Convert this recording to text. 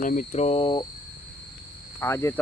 અને મિત્રો, આજે.